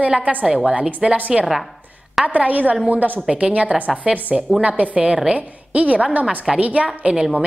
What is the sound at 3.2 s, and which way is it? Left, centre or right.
A woman's voice, right.